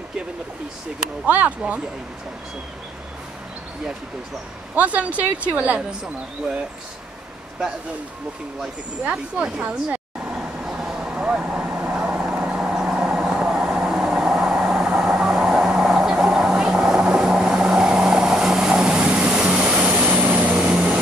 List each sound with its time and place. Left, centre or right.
1.2 s speech: centre
4.7 s speech: centre
9.0 s speech: centre
10.3 s vehicle: centre